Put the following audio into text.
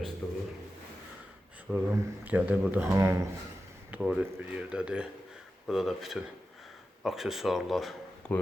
Durur. Sonra gəldik, burada hamam tualet bir yerdədir. Burada da bütün aksesuarlar.